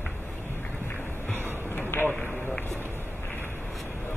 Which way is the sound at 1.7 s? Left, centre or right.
Left.